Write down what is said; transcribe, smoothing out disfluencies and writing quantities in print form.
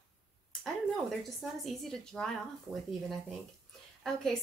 I don't know, they're just not as easy to dry off with even, I think. Okay,